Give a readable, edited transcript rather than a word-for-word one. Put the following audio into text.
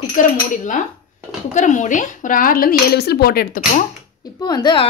குக்கரை மூடிடலாம். குக்கரை மூடி ஒரு 6லேருந்து 7 விசில் போட்டு எடுத்துப்போம். இப்போ வந்து